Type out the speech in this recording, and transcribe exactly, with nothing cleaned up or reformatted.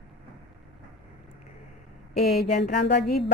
Eh, ya entrando allí.